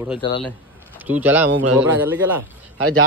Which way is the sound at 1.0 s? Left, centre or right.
Centre.